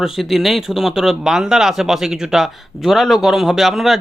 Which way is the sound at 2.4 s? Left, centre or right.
Centre.